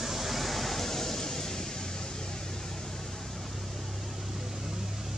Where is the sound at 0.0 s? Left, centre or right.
Centre.